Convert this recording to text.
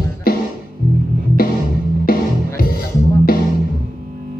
(no speech)